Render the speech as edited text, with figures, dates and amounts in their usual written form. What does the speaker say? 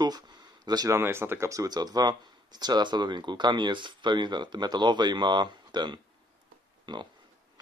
Zasilane jest na te kapsuły CO2, strzela stalowymi kulkami, jest w pełni metalowej i ma ten, no.